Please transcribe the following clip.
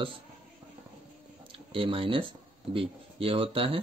A minus B, ये होता है।